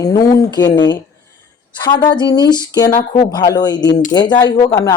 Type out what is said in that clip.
নুন কেনে, সাদা জিনিস কেনা খুব ভালো এই দিনকে। যাই হোক, আমি।